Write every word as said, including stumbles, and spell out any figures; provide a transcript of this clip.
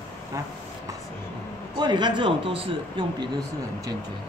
啊。不过你看这种都是用笔都是很坚决的。